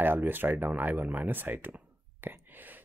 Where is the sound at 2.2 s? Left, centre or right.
Right.